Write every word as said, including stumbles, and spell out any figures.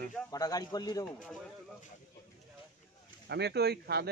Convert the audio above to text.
কটা গাড়ি করলি রে? আমি একটু ওই খাদে।